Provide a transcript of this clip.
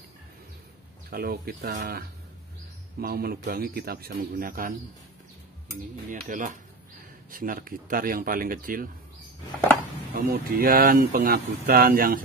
Kalau kita mau melubangi, kita bisa menggunakan ini. Ini adalah senar gitar yang paling kecil. Kemudian pengabutan yang